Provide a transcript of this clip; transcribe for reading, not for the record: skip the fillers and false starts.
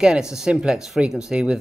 Again, it's a simplex frequency with